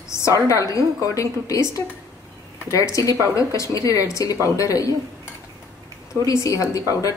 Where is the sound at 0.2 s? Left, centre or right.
Left.